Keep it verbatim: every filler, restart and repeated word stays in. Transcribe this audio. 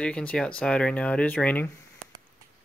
As you can see outside right now, it is raining.